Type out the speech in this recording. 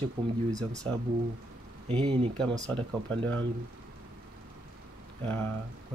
Kumjuza kwa sababu hii ni kama sadaka upande wangu.